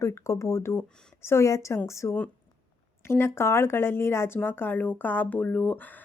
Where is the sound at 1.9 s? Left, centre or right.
Left.